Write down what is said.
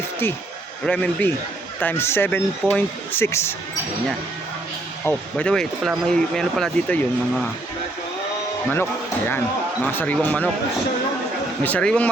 50 renminbi times 7.6. Ayan yan. Oh, by the way, ito pala may ano pala dito yung mga manok. Ayan, mga sariwang manok. May sariwang